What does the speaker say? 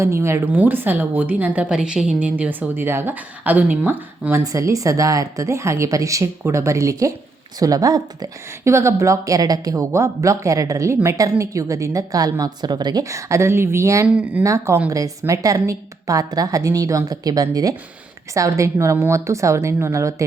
ನೀವು 2-3 ಸಲ ಓದಿ ನಂತರ ಪರೀಕ್ಷೆ ಹಿಂದಿನ ದಿವಸ ಓದಿದಾಗ ಅದು ನಿಮ್ಮ ಮನಸ್ಸಲ್ಲಿ ಸದಾ ಇರ್ತದೆ. ಹಾಗೆ ಪರೀಕ್ಷೆ ಕೂಡ ಬರೀಲಿಕ್ಕೆ ಸುಲಭ ಆಗ್ತದೆ. ಇವಾಗ ಬ್ಲಾಕ್ 2ಕ್ಕೆ ಹೋಗುವ. ಬ್ಲಾಕ್ 2ರಲ್ಲಿ ಮೆಟರ್ನಿಕ್ ಯುಗದಿಂದ ಕಾರ್ಲ್ ಮಾರ್ಕ್ಸ್ರವರೆಗೆ, ಅದರಲ್ಲಿ ವಿಯೆನ್ನಾ ಕಾಂಗ್ರೆಸ್ ಮೆಟರ್ನಿಕ್ ಪಾತ್ರ 15 ಅಂಕಕ್ಕೆ ಬಂದಿದೆ. 1830, 1848.